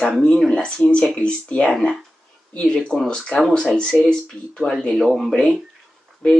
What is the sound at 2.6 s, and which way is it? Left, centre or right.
Speech, centre.